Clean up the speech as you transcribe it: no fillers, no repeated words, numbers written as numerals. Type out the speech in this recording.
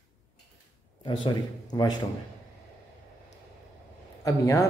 Sorry washroom है। अब यहाँ।